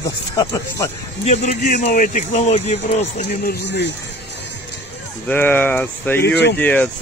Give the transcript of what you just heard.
Достаточно. Мне другие новые технологии просто не нужны. Да, отстаете.